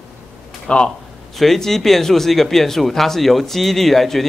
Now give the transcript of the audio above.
啊，随机变数是一个变数，它是由几率来决定。